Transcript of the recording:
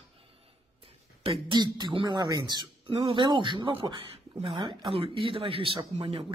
Per dirti come la penso, no, veloce, non qua. Allora, io ti facessi accompagnare pure.